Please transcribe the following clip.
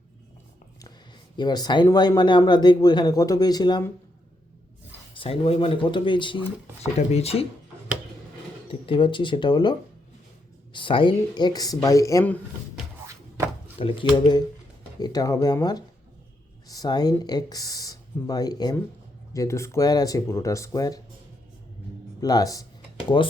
এবার sin y মানে আমরা দেখব এখানে কত পেয়েছিলাম। সাইন ওয়াই মানে কত পেয়েছি? সেটা পেয়েছি, দেখতে পাচ্ছি, সেটা হলো sine x by M. তাহলে কী হবে? এটা হবে আমার sine x by M, যেহেতু স্কোয়ার আছে, পুরোটা square, plus cos.